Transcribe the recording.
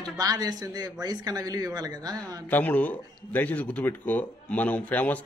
బాధ వేస్తుంది, వయసు కన్నా విలువ ఇవ్వాలి కదా. తమ్ముడు దయచేసి గుర్తుపెట్టుకో, మనం ఫేమస్.